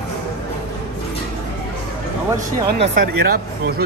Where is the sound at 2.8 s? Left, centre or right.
Right.